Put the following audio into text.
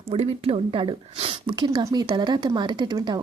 ముడివిట్లో ఉంటాడు. ముఖ్యంగా మీ తలరాత మారేటటువంటి